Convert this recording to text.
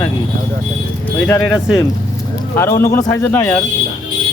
নাকি? এটার এটা সেম, আর অন্য কোনো সাইজের নাই আর?